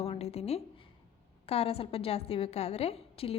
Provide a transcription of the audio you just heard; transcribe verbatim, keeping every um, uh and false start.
ತೊಗೊಂಡಿದ್ದೀನಿ. ಖಾರ ಸ್ವಲ್ಪ ಜಾಸ್ತಿ ಬೇಕಾದರೆ ಚಿಲ್ಲಿ.